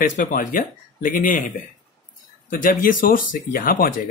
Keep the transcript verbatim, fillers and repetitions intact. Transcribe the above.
Face पे पहुंच गया, लेकिन ये यहीं पे है। तो जब ये सोर्स यहाँ पहुंचेगा।